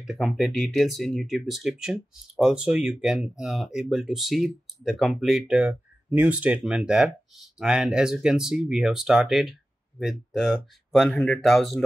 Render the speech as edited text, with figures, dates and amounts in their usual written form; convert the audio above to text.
The complete details in YouTube description. Also, you can able to see the complete new statement there. And as you can see, we have started with the $100,000.